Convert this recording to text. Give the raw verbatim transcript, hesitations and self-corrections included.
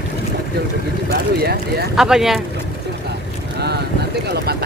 Muncul begini baru ya dia. Apanya? Nah, nanti kalau matahari.